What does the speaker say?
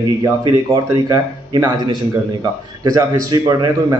या फिर एक और तरीका है इमेजिनेशन करने का। जैसे आप हिस्ट्री पढ़ रहे हैं तो।